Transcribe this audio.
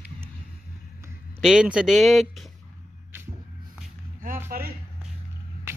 Tin, Sadik. Ha, pare.